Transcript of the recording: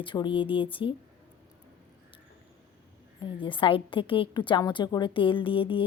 ছড়িয়ে দিয়েছি। এই যে সাইড থেকে একটু চামচে করে তেল দিয়ে দিয়ে।